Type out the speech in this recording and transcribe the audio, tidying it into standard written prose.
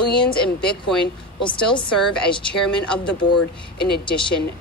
Billions in Bitcoin, will still serve as chairman of the board in addition.